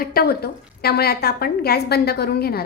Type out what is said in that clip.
घट्ट होतो, त्यामुळे आता आपण गॅस बंद करून घेणार.